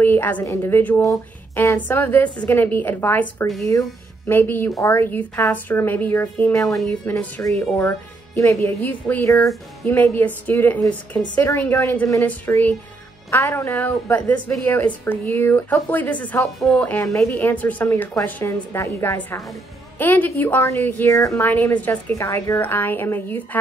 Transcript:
As an individual. And some of this is going to be advice for you. Maybe you are a youth pastor, maybe you're a female in youth ministry, or you may be a youth leader, you may be a student who's considering going into ministry. I don't know, but this video is for you. Hopefully this is helpful and maybe answer some of your questions that you guys had. And if you are new here, my name is Jessica Geiger. I am a youth pastor.